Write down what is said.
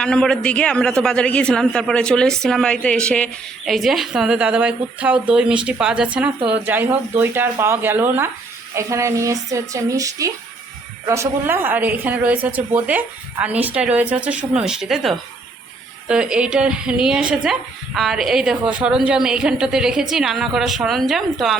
4 নম্বরের দিকে আমরা তো বাজারে গিয়েছিলাম, তারপরে চলে এসেছিলাম বাড়িতে এসে এই যে তোমাদের দাদাভাই কোথাও দই মিষ্টি পাওয়া যাচ্ছে না, তো যাই হোক দইটা আর পাওয়া গেল না। এখানে নিয়ে এসছে হচ্ছে মিষ্টি রসগোল্লা, আর এখানে রয়েছে হচ্ছে বোঁদে, আর নিচটায় রয়েছে হচ্ছে শুকনো মিষ্টি, তাই তো? তো এইটা নিয়ে এসেছে। আর এই দেখো সরঞ্জাম এইখানটাতে রেখেছি, রান্না করার সরঞ্জাম। তো।